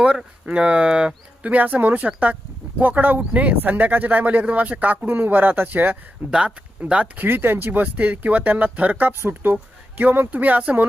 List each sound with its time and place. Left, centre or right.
0.0 s speech: centre; by 6.0 s right
6.3 s speech: centre
7.2 s speech: right